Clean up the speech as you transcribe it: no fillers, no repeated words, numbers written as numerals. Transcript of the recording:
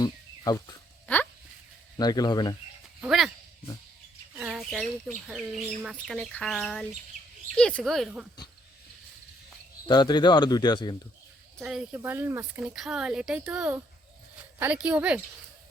Out. হ্যাঁ? নারকেল হবে না। হবে না? চারিদিকে মাঝখানে খাল, কি আছে গো এরকম? তাড়াতাড়ি দাও, আরো দুইটা আছে কিন্তু। চারিদিকে বাল, মাঝখানে খাল, এটাই তো। তাহলে কি হবে?